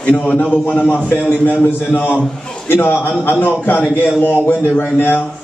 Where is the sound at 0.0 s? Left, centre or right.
Left.